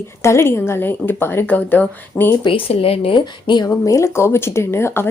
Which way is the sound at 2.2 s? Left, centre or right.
Left.